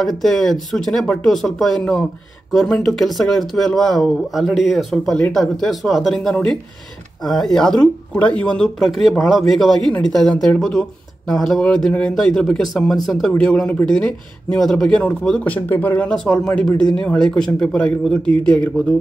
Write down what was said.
ಆಗುತ್ತೆ ಅಧಿಸೂಚನೆ, ಬಟ್ ಸ್ವಲ್ಪ ಏನು ಗೌರ್ಮೆಂಟು ಕೆಲಸಗಳಿರ್ತವೆ ಅಲ್ವಾ, ಆಲ್ರೆಡಿ ಸ್ವಲ್ಪ ಲೇಟ್ ಆಗುತ್ತೆ. ಸೊ ಅದರಿಂದ ನೋಡಿ, ಆದರೂ ಕೂಡ ಈ ಒಂದು ಪ್ರಕ್ರಿಯೆ ಬಹಳ ವೇಗವಾಗಿ ನಡೀತಾ ಇದೆ ಅಂತ ಹೇಳ್ಬೋದು. ನಾವು ಹಲವಾರು ದಿನಗಳಿಂದ ಇದ್ರ ಬಗ್ಗೆ ಸಂಬಂಧಿಸಿದಂಥ ವಿಡಿಯೋಗಳನ್ನು ಬಿಟ್ಟಿದ್ದೀನಿ, ನೀವು ಅದ್ರ ಬಗ್ಗೆ ನೋಡ್ಕೋಬೋದು. ಕ್ವಶನ್ ಪೇಪರ್ಗಳನ್ನು ಸಾಲ್ವ್ ಮಾಡಿ ಬಿಟ್ಟಿದ್ದೀನಿ, ಹಳೆ ಕ್ವಶನ್ ಪೇಪರ್ ಆಗಿರ್ಬೋದು, TET ಆಗಿರ್ಬೋದು.